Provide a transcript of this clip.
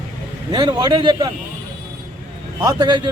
నేను ఒకటే చెప్పాను, పాతగైతే.